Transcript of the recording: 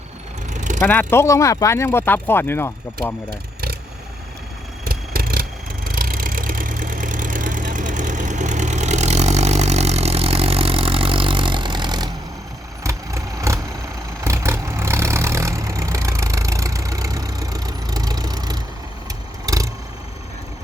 ขนาดตกลงมาปานยังบ่ตับค้อนอยู่เนาะ กะปอมก็ได้